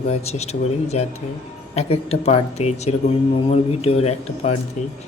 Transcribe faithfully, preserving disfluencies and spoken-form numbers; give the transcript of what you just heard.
করার চেষ্টা করি, যাতে এক একটা পার্ট দিই, যেরকম মোমোর ভিডিওর একটা পার্ট দিই।